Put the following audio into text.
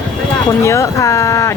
คนเยอะค่ะ